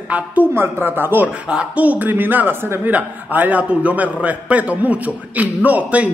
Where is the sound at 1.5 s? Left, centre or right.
Centre.